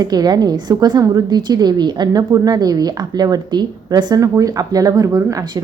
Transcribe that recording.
केल्याने सुखसमृद्धीची देवी अन्नपूर्णा देवी आपल्यावरती प्रसन्न होईल, आपल्याला भरभरून आशीर्वाद.